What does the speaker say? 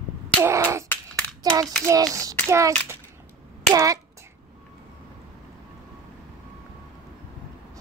Yes, that's just get.